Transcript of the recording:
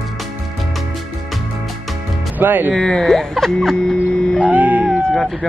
Smile. Yeah, cheese. Grazie.